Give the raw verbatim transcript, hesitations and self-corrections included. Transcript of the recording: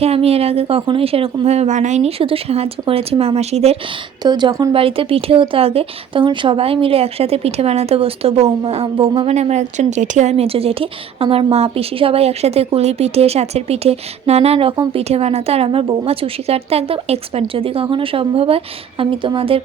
আমি এর আগে কখনোই সেরকমভাবে বানাইনি, শুধু সাহায্য করেছি মামাসিদের। তো যখন বাড়িতে পিঠে হতো আগে, তখন সবাই মিলে একসাথে পিঠে বানাতে বসতো। বৌমা বৌমা মানে আমার একজন জেঠি হয়, মেজো জেঠি, আমার মা, পিসি সবাই একসাথে কুলি পিঠে, সাঁচের পিঠে, নানান রকম পিঠে বানাতো। আর আমার বৌমা চুষি কাটতে একদম এক্সপার্ট। যদি কখনো সম্ভব হয় আমি তোমাদের।